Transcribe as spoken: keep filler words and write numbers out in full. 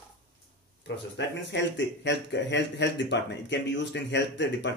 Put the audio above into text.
Process. That means health, health, health, health department. It can be used in health department.